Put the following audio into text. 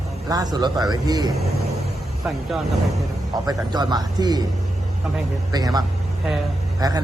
ล่าสุดเราต่อยไว้ที่ สัญจรกำแพงเพชรครับ ออกไปสัญจรมาที่ กำแพงเพชร เป็นไงบ้าง แพ้ แพ้คะ